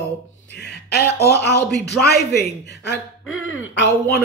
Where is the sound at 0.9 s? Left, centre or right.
Left.